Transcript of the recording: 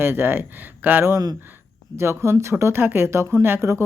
যায়। কারণ যখন ছোট থাকে তখন একরকম।